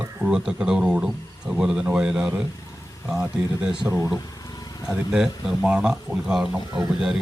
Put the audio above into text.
ഉഴുവത്തക്കടവ് റോഡും അതുപോലെ തന്നെ വയലാറ് തീരദേശ റോഡും അതിന്റെ നിർമ്മാണ ഉദ്ഘാടനം ഔപചാരിക.